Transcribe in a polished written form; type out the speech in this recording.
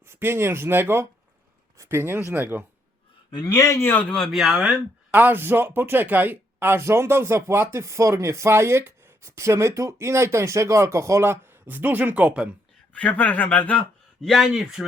W pieniężnego. W pieniężnego. Nie, nie odmawiałem. Poczekaj, a żądał zapłaty w formie fajek z przemytu i najtańszego alkohola z dużym kopem. Przepraszam bardzo, ja nie.